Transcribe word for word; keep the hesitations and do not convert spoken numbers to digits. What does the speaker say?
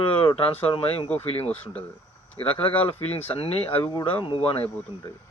Transform అయ్యి ఇంకో feeling వస్తుంటుంది. ఈ రకరకాల ఫీలింగ్స్ అన్నీ అవి కూడా మూవ్ ఆన్ అయిపోతుంటాయి.